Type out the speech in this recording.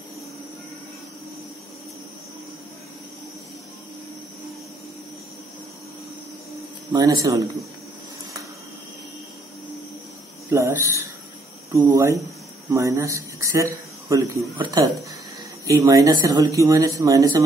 মাইনাসের whole cube plus 2y minus x এর whole cube. অর্থাৎ এই মাইনাসের whole cube minus মাইনাসে।